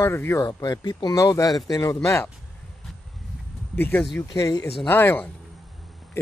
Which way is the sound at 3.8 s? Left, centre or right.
Centre.